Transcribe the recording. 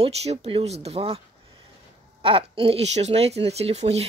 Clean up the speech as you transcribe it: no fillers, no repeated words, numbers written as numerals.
Ночью плюс 2. А еще, знаете, на телефоне.